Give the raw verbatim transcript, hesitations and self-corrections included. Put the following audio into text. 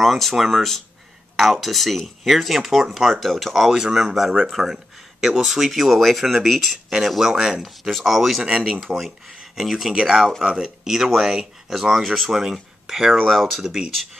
Strong swimmers out to sea. Here's the important part, though, to always remember about a rip current. It will sweep you away from the beach, and it will end. There's always an ending point, and you can get out of it either way as long as you're swimming parallel to the beach.